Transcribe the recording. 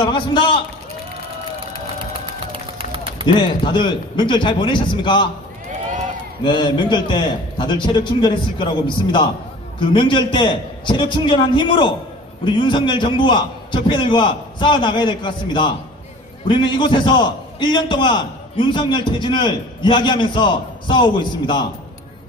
반갑습니다. 예, 다들 명절 잘 보내셨습니까? 네, 명절 때 다들 체력 충전했을 거라고 믿습니다. 그 명절 때 체력 충전한 힘으로 우리 윤석열 정부와 적폐들과 싸워나가야 될 것 같습니다. 우리는 이곳에서 1년 동안 윤석열 퇴진을 이야기하면서 싸우고 있습니다.